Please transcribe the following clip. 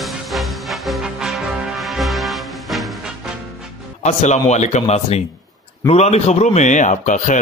अस्सलाम वालेकुम नाज़रीन, नूरानी खबरों में आपका खैर।